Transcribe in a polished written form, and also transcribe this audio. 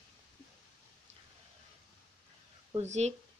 Huzik.